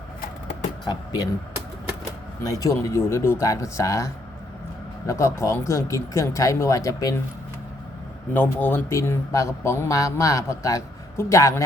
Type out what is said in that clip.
ครับเปลี่ยน ในช่วงอยู่ฤดูกาลภาษา แล้วก็ของเครื่องกินเครื่องใช้ไม่ว่าจะเป็น นมโอวัลตินปลากระป๋องมาม่าผักกาดทุกอย่าง